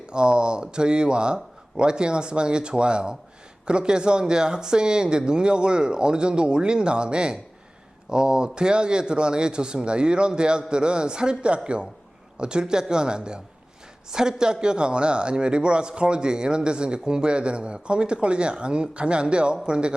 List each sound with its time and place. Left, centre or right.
0.1 s a man's voice: right